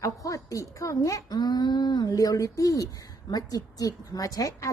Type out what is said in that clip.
เอาข้อติข้อแงะ เรียลลิตี้มาจิกจิกมาใช้อา